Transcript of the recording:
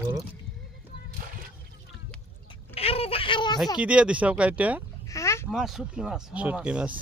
ভাই কি দিয়ে দিছ কাইটা? মাছ, শুটকি মাছ। শুটকি মাছ।